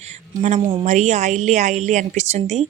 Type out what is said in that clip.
మనము మరీ oily oily అనిపిస్తుంది.